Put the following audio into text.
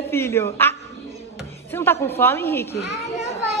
Filho. Ah, você não tá com fome, Henrique? Ah, não.